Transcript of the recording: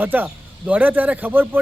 હતા. દોડ્યા ત્યારે ખબર પડી.